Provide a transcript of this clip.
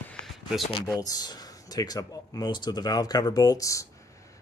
This one bolts, takes up most of the valve cover bolts.